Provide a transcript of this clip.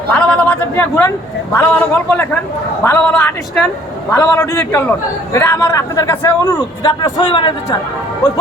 ভালো ভালো বাজেট নিয়ে ঘুরেন, ভালো ভালো গল্প লেখেন, ভালো ভালো আর্টিস্ট নেন, ভালো ভালো ডিরেক্টর লোন। এটা আমার আপনাদের কাছে অনুরোধ, যদি আপনারা ছবি বানাতে চান ওই।